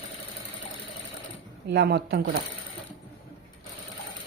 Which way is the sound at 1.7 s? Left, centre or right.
Right.